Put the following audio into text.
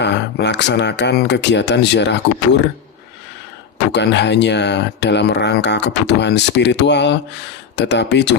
Melaksanakan kegiatan ziarah kubur bukan hanya dalam rangka kebutuhan spiritual, tetapi juga